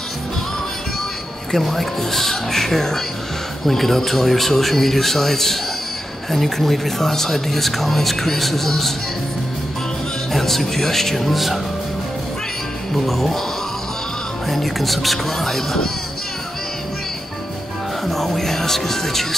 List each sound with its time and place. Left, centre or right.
1.5 s speech: centre
10.3 s speech: centre
11.3 s speech: centre
12.9 s speech: centre
14.5 s speech: centre
18.0 s music: centre